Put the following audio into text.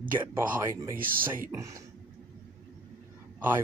Get behind me, Satan. I